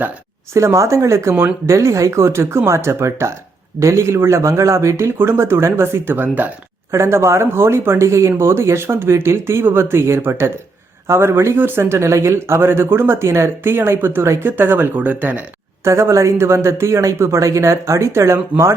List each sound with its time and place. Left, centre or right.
0.5 s speech: right
6.9 s speech: right
15.8 s speech: right